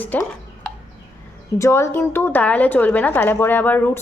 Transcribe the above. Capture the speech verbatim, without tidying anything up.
জল কিন্তু দাঁড়ালে চলবে না, তাহলে পরে আবার রুটস।